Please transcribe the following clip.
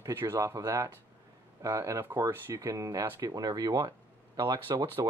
Pictures off of that. And of course, you can ask it whenever you want. Alexa, what's the